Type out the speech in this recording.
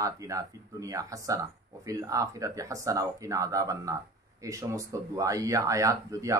আতিনা ফিদ দুনিয়া হাসানা ওয়া ফিল আখিরাতি হাসানা ওয়া কিনা আযাবান নার। এই সমস্ত দুআইয়া আয়াত যদি।